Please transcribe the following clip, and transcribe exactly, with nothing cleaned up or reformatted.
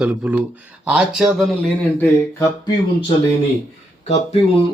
తలుపులు. ఆచ్ఛాదన లేని అంటే కప్పి ఉంచలేని, కప్పి.